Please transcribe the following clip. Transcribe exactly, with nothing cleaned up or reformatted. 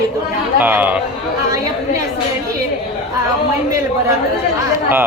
ಹಾಂ. ಆ ಅಯ್ಯಪ್ಪನ ಹೆಸರು ಹೇಳಿ ಆ ಮೈ ಮೇಲೆ ಬರೋದಲ್ವಾ? ಹಾಂ.